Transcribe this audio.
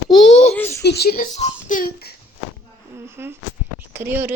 Oo, ikili sandık. Kırıyoruz.